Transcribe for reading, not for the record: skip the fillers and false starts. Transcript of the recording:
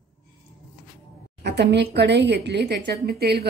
आता मी एक कढई घेतली, त्याच्यात मी तेल.